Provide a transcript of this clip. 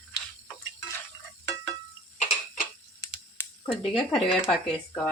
కొద్దిగా కరివేపాకు వేసుకోవాలి.